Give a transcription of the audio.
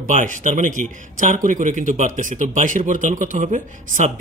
22, তার মানে কি 4 করে করে কিন্তু বাড়তেছে। তো 22-এর পরে তাহলে কত হবে? 26।